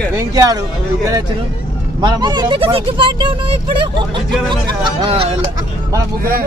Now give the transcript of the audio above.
వెంకాడు ఇద్దరు వచ్చారు. మన ముగ్గురం ఎందుకు సిగ్గుపడ్డావు నువ్వు ఇప్పుడు? మన ముగ్గురం.